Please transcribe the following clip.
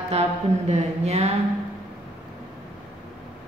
Kata bendanya.